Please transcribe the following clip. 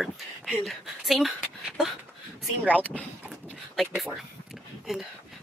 And same route like before. And